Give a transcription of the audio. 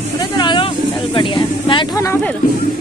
चल बढ़िया है, बैठो ना फिर।